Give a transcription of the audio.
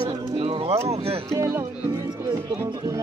¿Se lo robaron o qué?